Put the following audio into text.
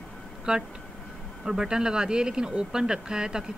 Cut और button लगा दिए, लेकिन ओपन रखा है ताकि।